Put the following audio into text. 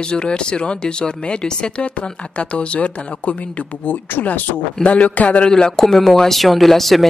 Les horaires seront désormais de 7h30 à 14h dans la commune de Bobo Dioulasso. Dans le cadre de la commémoration de la semaine